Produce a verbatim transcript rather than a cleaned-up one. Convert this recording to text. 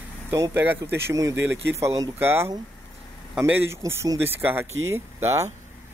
Então vou pegar aqui o testemunho dele aqui, ele falando do carro. A média de consumo desse carro aqui, tá?